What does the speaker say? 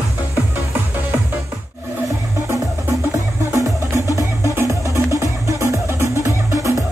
(no speech)